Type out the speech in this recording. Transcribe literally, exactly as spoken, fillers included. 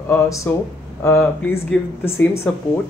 Uh, so uh, please give the same support.